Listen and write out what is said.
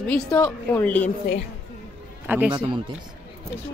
Visto un lince. ¿A que Un gato sí? Montés.